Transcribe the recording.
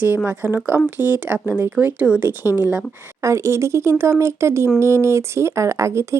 যে মাখানো কমপ্লিট, আপনাদেরকেও একটু দেখিয়ে নিলাম। আর এইদিকে কিন্তু আমি একটা ডিম নিয়ে নিয়েছি, আর আগে থেকে।